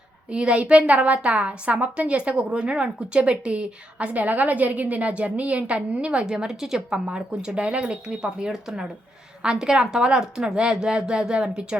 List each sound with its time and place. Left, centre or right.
0.3 s a woman's voice: right